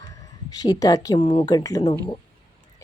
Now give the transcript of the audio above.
ಶೀತ, ಕೆಮ್ಮು, ಗಂಟಲು ನೋವು.